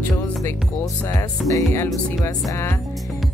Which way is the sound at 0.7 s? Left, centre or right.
Left.